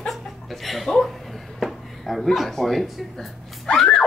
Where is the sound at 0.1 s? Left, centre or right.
Centre.